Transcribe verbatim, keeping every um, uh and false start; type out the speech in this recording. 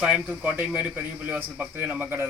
கோயம்புத்தூர் கோட்டைமேடு பெரிய பள்ளிவாசல் பக்கத்துலேயே நம்ம கடை.